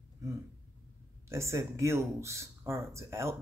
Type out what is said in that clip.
That said gills or